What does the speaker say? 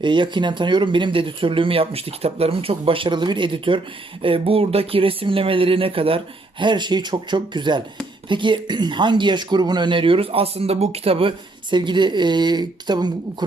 Yakinen tanıyorum. Benim de editörlüğümü yapmıştı kitaplarımın. Çok başarılı bir editör. Buradaki resimlemelerine kadar her şeyi çok çok güzel. Peki hangi yaş grubunu öneriyoruz? Aslında bu kitabı sevgili kitabın